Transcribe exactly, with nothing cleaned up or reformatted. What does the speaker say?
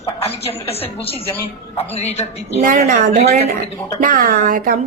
আমি কি আপনার কাছে বলছি যে আমি আপনার এটা দিতে না না না, ধরেন না কাম।